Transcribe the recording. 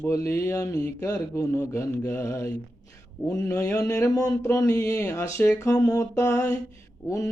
বলি আমি কার গুণগান গাই। উন্নয়নের মন্ত্র নিয়ে আসে ক্ষমতায়।